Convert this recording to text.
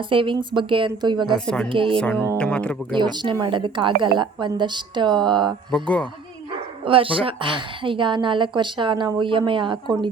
Savings ಬಗ್ಗೆ ಅಂತೂ ಇವಾಗ ಸದ್ಯಕ್ಕೆ ಏನು ಮಾತ್ರ ಬಗ್ಗಲ್ಲ. ಯೋಚನೆ ಮಾಡೋದಕ್ಕಾಗಲ್ಲ. ಒಂದಷ್ಟು ಬಗ್ಗು. ವರ್ಷ, ಈಗ 4 ವರ್ಷ ನಾವು EMI ಹಾಕ್ಕೊಂಡಿದ್ದೀವಿ.